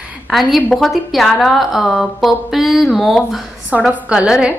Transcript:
And ये बहुत ही प्यारा purple mauve sort of colour है।